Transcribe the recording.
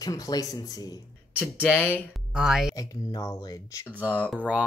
Complacency. Today, I acknowledge the